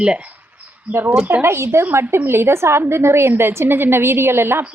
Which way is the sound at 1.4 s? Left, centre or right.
Right.